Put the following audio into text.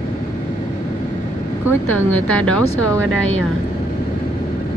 Cuối tuần người ta đổ xô ra đây à.